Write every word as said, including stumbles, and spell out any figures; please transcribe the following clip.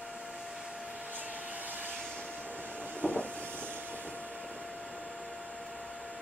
(no speech)